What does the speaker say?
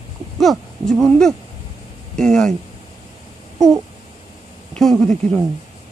が自分で AI を教育できるように。